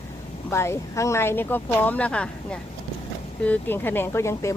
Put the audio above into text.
ใบข้างในนี่ก็พร้อมแล้วค่ะ เนี่ย คือกิ่งแขนงก็ยังเต็ม